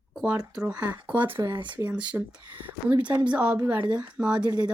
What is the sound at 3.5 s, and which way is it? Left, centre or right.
Speech, right.